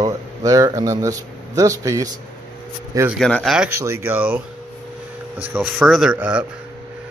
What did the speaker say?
There, and then this piece is gonna actually go, let's go further up.